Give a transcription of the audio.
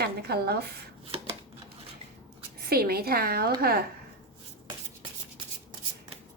กันนะคะ Love สี่ไม้เท้าค่ะ